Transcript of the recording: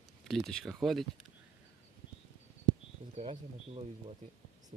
Кліточка ходить. З карася на кіло візьму, а ти.